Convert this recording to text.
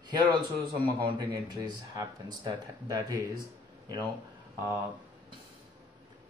Here also some accounting entries happens, that is, you know,